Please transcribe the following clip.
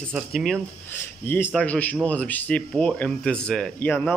Ассортимент. Есть также очень много запчастей по МТЗ. И аналоги.